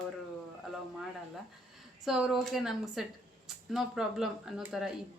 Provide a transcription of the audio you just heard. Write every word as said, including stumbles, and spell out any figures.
ಅವರು ಅಲೌ ಮಾಡಲ್ಲ. ಸೊ ಅವರು ಓಕೆ, ನಮ್ಗೆ set, no problem ಅನ್ನೋ ಥರ.